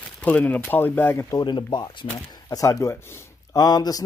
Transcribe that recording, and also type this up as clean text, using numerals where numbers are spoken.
Pull it in a poly bag and throw it in the box, man. That's how I do it. This